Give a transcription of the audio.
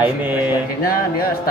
Ini. Frekuensinya dia.